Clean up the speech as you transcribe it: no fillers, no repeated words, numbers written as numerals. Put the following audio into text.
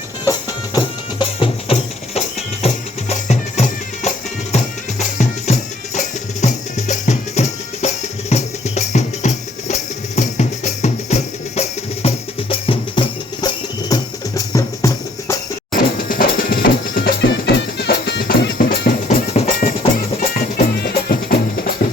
(no speech)